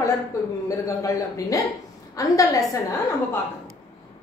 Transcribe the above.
வளர்ப்பு மிருகங்கள் அப்படின்னு அந்த லெசனை நம்ம பார்க்கணும்.